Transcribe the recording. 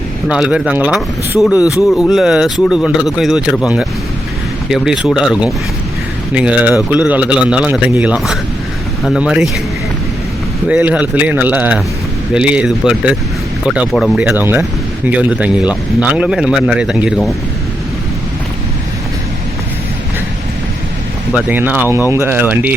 4 பேர் தங்கலாம். உள்ளே சூடு பண்ணுறதுக்கும் இது வச்சுருப்பாங்க. எப்படி சூடாக இருக்கும். நீங்கள் குளிர் காலத்தில் வந்தாலும் அங்கே தங்கிக்கலாம். அந்த மாதிரி வெயில் காலத்துலேயும் நல்லா வெளியே இது போட்டு கொட்டா போட முடியாதவங்க இங்கே வந்து தங்கிக்கலாம். நாங்களுமே இந்த மாதிரி நிறைய தங்கியிருக்கோம். பார்த்திங்கன்னா அவங்கவுங்க வண்டி.